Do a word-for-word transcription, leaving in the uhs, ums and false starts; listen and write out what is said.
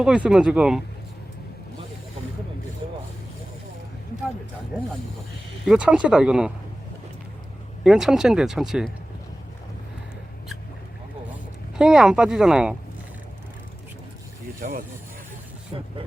보고 있으면 지금. 이거 참치다, 이거는. 이건 참치인데, 참치. 힘이 안 빠지잖아요. 이게 잡아줘.